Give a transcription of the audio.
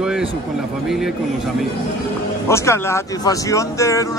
Eso, con la familia y con los amigos. Oscar, la satisfacción de ver una